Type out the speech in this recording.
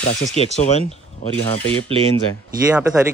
Praxis की XO1 और यहाँ पे ये प्लेन्स हैं। ये यहाँ पे सारी।